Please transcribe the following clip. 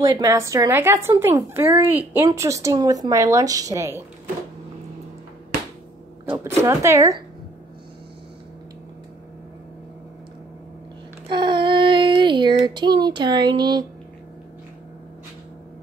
Blademaster, and I got something very interesting with my lunch today. Nope, it's not there. Right here, teeny tiny.